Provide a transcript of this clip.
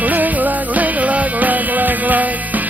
Ling, lang, ling, lang, lang, lang, lang.